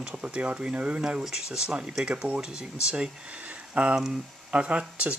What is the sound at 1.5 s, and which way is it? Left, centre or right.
Speech, centre.